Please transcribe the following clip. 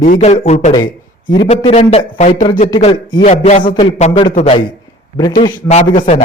ബികൾ ഉൾപ്പെടെ 22 ഫൈറ്റർ ജെറ്റുകൾ ഈ അഭ്യാസത്തിൽ പങ്കെടുത്തതായി ബ്രിട്ടീഷ് നാവികസേന.